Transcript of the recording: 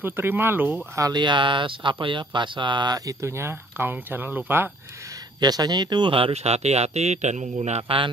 Putri malu alias apa ya bahasa itunya, kamu jangan lupa. Biasanya itu harus hati-hati dan menggunakan.